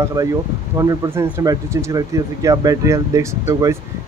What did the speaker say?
कराई हो, तो 100% इसने बैटरी चेंज कराई थी। जैसे कि आप बैटरी हेल्थ देख सकते हो गाइस।